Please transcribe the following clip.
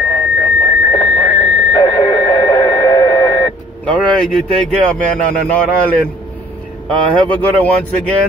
All right, you take care, man, on the North Island. Have a good one once again.